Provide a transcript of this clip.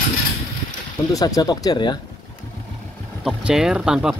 Tentu saja tokcer ya. Tokcer tanpa